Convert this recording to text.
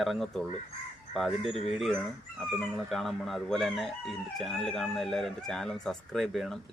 ഇറങ്ങത്തുള്ളൂ. അപ്പോൾ അതിന്റെ ഒരു വീഡിയോ ആണ്. അപ്പോൾ നിങ്ങൾ കാണാൻ പോകണം. അതുപോലെ തന്നെ എന്റെ ചാനൽ കാണുന്ന എല്ലാവരും എന്റെ ചാനൽ സബ്സ്ക്രൈബ് ചെയ്യണം.